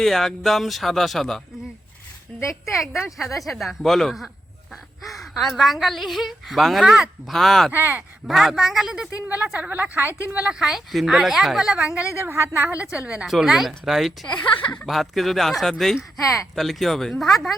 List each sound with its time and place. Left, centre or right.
0.0 s speech: centre
2.3 s speech: centre
2.7 s speech: centre
7.7 s speech: right
8.3 s speech: centre
9.3 s a woman's voice: right
10.5 s speech: centre
12.2 s a woman's voice: right
12.5 s speech: right
13.2 s speech: centre